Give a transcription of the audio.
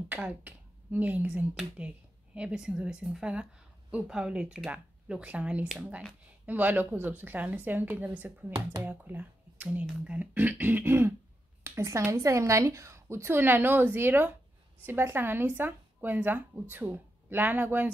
Ngixake, ngeke ngize ngidideke. Ebese ngizobe sengifaka uphawu lethu la lokuhlanganisa, mngani. Emva kwalokho uzobe usuhlanganisa yonke into, bese kuphuma i-answer yakho la ekugcineni, mngani. Sihlanganisa-ke, mngani, u-2 no-0 sibahlanganisa kwenza u-2 lana kwenza.